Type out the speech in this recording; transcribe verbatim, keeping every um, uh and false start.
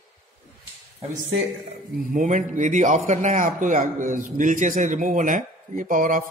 अब इससे मूवमेंट यदि ऑफ करना है आपको, व्हील चेयर से रिमूव होना है, तो ये पावर ऑफ।